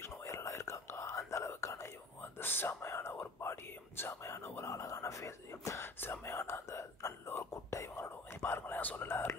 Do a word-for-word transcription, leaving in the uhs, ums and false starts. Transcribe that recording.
வைரலாக இருக்காங்க. அந்த அளவுக்கான இவங்க வந்து செமையான ஒரு பாடியையும் செமையான ஒரு அழகான ஃபேஸையும் செமையான அந்த நல்ல ஒரு குட்டை இவங்களோட பாருங்களேன் சொல்லலை.